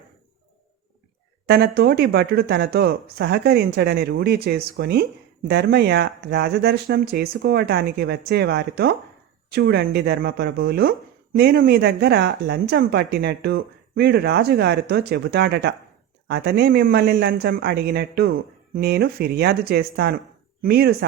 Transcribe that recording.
తన తోటి భటుడు తనతో సహకరించడని రూఢీ చేసుకుని ధర్మయ్య రాజదర్శనం చేసుకోవటానికి వచ్చేవారితో, చూడండి ధర్మప్రభువులు, నేను మీ దగ్గర లంచం పట్టినట్టు వీడు రాజుగారితో చెబుతాడట. అతనే మిమ్మల్ని లంచం అడిగినట్టు నేను ఫిర్యాదు చేస్తాను. మీరు.